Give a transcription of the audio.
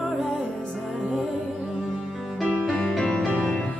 As I am.